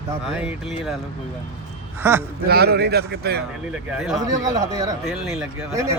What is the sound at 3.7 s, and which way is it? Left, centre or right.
Speech, centre.